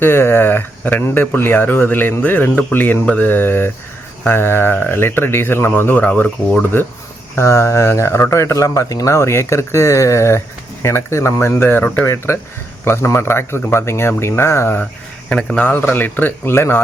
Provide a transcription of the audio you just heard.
2.60லேருந்து 2.80 litre diesel நம்ம வந்து ஒரு ஹவருக்கு ஓடுது. ரொட்டவேட்டர்லாம் பார்த்திங்கன்னா ஒரு ஏக்கருக்கு எனக்கு நம்ம இந்த ரொட்டவேட்ரு ப்ளஸ் நம்ம டிராக்டருக்கு பார்த்திங்க அப்படின்னா எனக்கு 4.5 லிட்ரு இல்லை.